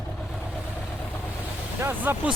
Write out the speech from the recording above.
Зараз.